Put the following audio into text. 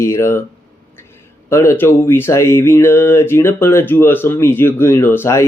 અણ ચૌવીસાઈ વીણ જીણ પણ જુઅ સમી ગુણો સાઈ.